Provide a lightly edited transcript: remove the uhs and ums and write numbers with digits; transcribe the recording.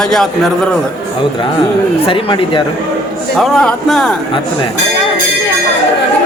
ಹಾಗೆ ಆತ್ ಮೆರೆದ್ರದು. ಹೌದ್ರಾ? ಸರಿ ಮಾಡಿದ್ಯಾರು? ಅವರು ಆತ್ನ. ಹತ್ತನೇ.